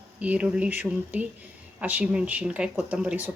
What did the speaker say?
ಈರುಳ್ಳಿ, ಶುಂಠಿ, ಹಸಿಮೆಣ್ಸಿನ್ಕಾಯಿ, ಕೊತ್ತಂಬರಿ ಸೊಪ್ಪು.